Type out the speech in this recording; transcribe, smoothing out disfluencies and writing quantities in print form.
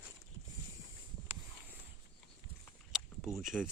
Получається.